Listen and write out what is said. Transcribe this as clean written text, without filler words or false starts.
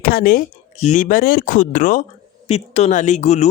এখানে লিভারের ক্ষুদ্র পিত্তনালীগুলো।